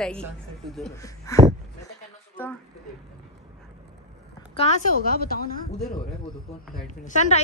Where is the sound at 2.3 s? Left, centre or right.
Centre.